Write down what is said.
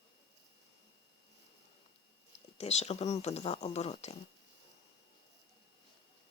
Теж робимо по два обороти.